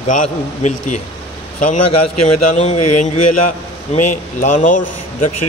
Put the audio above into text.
घास मिलती है। सावना घास के मैदानों में वेनेजुएला में लानोस, दक्षिणी।